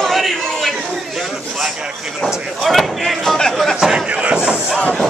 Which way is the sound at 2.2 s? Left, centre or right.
Centre.